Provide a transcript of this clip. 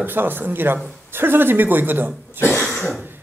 목사가 쓴 기라고 철석같이 믿고 있거든. 지금.